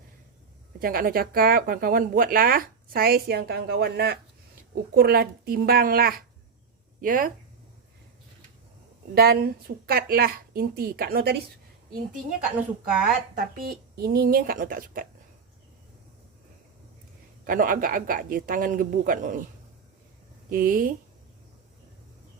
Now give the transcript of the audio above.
Macam Kak Noh cakap, kawan-kawan buatlah saiz yang kawan-kawan nak. Ukurlah, timbanglah. Ya. Dan sukatlah inti. Kak Noh tadi intinya Kak Noh sukat, tapi ininya Kak Noh tak sukat. Kak Noh agak-agak je tangan gebu Kak Noh ni. Okey.